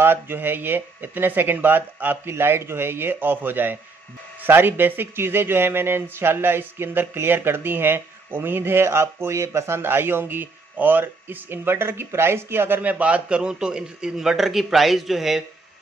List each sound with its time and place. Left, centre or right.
0.0 s speech: right
12.8 s a man's voice: right; by 15.4 s centre